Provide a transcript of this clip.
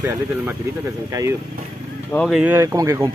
Pedales de las maquinitas que se han caído. Ok, yo como que.